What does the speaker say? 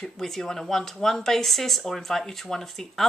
with you on a one-to-one basis or invite you to one of the